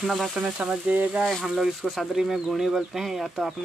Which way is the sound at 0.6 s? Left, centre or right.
Right.